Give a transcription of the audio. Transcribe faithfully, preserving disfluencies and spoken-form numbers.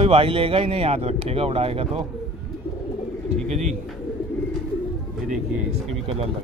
कोई भाई लेगा ही नहीं, याद रखेगा, उड़ाएगा तो। ठीक है जी। ये देखिए इसके भी कलर लगे।